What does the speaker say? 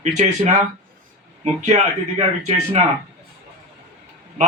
విచ్చేసిన ముఖ్య అతిథిగా విచ్చేసిన.